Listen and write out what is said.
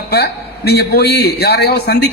நீங்க போய் யாரையாவது சந்திக்க.